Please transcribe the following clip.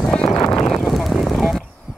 70 30.